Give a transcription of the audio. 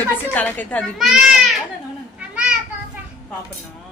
చెప్పేసి తలకైతే అది పాపను.